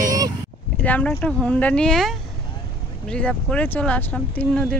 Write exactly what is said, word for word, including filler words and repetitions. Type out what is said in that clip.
আমরা একটা হোন্ডা নিয়ে রিজার্ভ করে চলে আসলাম তিন নদীর।